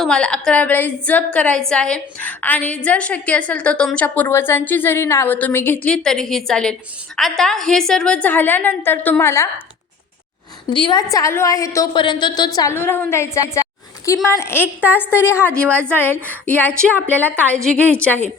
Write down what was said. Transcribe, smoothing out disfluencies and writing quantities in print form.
तुम्हाला 11 वेळेस जप करायचा आहे आणि जर शक्य असेल तर तुमच्या पूर्वजांची जरी नावं तुम्ही घेतली तरीही चालेल. आता हे सर्व झाल्यानंतर तुम्हाला दिवा चालू आहे तोपर्यंत तो चालू राहून द्यायचा. किमान 1 तास तरी हा दिवा जळेल याची आपल्याला काळजी घ्यायची आहे.